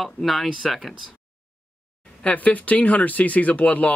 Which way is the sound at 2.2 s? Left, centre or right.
Left.